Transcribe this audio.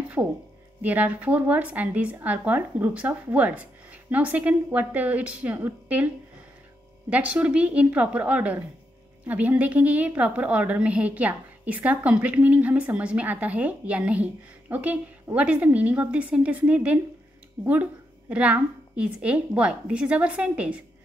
Four. There are four words and these are called groups of words. Now second, what it should tell, that should be in proper order. अभी हम देखेंगे ये proper order में है क्या, इसका complete meaning हमें समझ में आता है या नहीं। Okay, what is the meaning of this sentence ने? Then good Ram is a boy, this is our sentence.